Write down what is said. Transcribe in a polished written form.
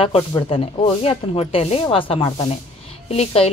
ಕೊಟ್ಬಿಡ್ತಾನೆ. ಹೋಗಿ ಆತನ ಹೊಟ್ಟೆಯಲ್ಲಿ ವಾಸ ಮಾಡ್ತಾನೆ. ಇಲ್ಲಿ.